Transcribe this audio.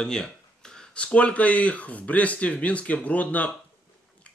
Сколько их в Бресте, в Минске, в Гродно?